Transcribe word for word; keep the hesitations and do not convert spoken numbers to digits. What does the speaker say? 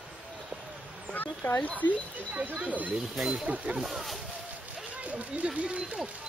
So geil Vieh. Lebenslänglich gibt es eben auch. Und in der Wiese auch.